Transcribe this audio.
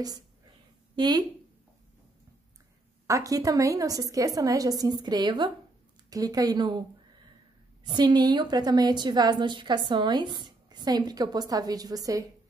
E aqui também, não se esqueça, né? Já se inscreva, clica aí no sininho pra também ativar as notificações. Sempre que eu postar vídeo, você